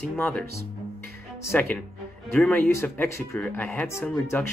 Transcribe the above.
Mothers. Second, during my use of Exipure, I had some reduction